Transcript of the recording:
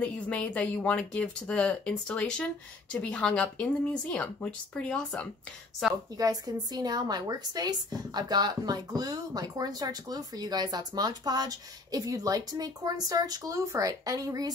That you've made that you want to give to the installation to be hung up in the museum, which is pretty awesome. So you guys can see now my workspace. I've got my glue, my cornstarch glue. For you guys, that's Mod Podge. If you'd like to make cornstarch glue for any reason,